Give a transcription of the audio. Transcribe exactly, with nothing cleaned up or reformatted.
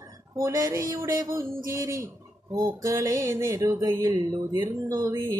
പുലരിയുടെ പുഞ്ചിരി പൂക്കളെ നെറുകയിൽ ഉതിർന്നു വീ.